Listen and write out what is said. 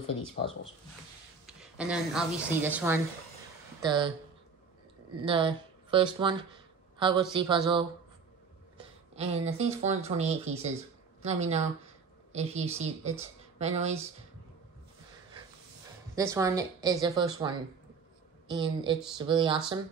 For these puzzles. And then obviously this one, the first one, Hogwarts City Puzzle, and I think it's 428 pieces. Let me know if you see it. But anyways, this one is the first one, and it's really awesome.